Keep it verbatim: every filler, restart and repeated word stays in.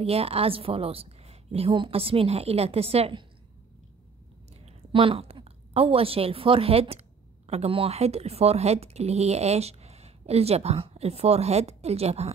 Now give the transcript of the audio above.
As follows، اللي هو مقسمينها إلى تسع مناطق. أول شيء ال forehead، رقم واحد ال forehead اللي هي إيش؟ الجبهة. ال forehead الجبهة.